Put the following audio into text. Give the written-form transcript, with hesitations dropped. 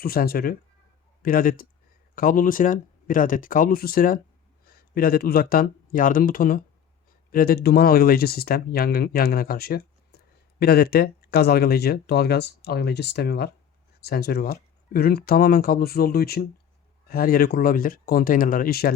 Su sensörü, bir adet kablolu siren, bir adet kablosuz siren, bir adet uzaktan yardım butonu, bir adet duman algılayıcı sistem yangına karşı, bir adet de gaz algılayıcı, doğalgaz algılayıcı sistemi var, sensörü var. Ürün tamamen kablosuz olduğu için her yere kurulabilir. Konteynerlara, iş yerlerine.